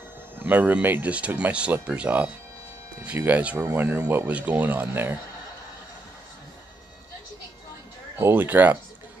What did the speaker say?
My roommate just took my slippers off, if you guys were wondering what was going on there. Holy crap.